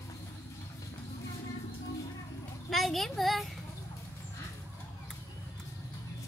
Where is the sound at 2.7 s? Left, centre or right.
Centre.